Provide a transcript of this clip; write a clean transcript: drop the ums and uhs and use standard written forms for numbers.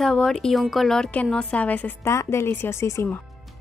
Sabor y un color que no sabes, está deliciosísimo.